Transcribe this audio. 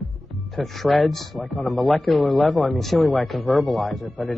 to shreds, like on a molecular level. I mean, it's the only way I can verbalize it, but it